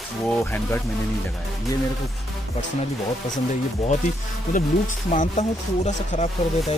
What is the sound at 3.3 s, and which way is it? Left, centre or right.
Speech, left.